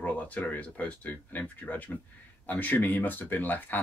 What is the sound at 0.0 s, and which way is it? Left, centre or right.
Speech, left.